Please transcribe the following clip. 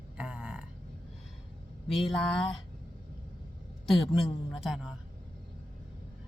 เวลาเติบหนึ่งเนาะจ้ะเนาะ